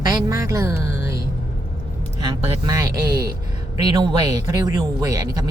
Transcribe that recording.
เต้นมากเลย ห้างเปิดใหม่เอ renovate เขาเรียก renovate อันนี้ทำ